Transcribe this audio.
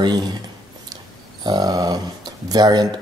Variant.